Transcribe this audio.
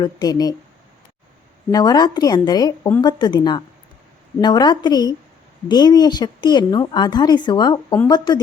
ಹೇಳುತ್ತೇನೆ. ನವರಾತ್ರಿ ಅಂದರೆ 9 ದಿನ. ನವರಾತ್ರಿ ದೇವಿಯ ಶಕ್ತಿಯನ್ನು ಆಧರಿಸುವ 9.